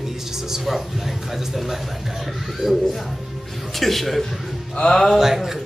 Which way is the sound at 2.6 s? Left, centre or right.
Centre.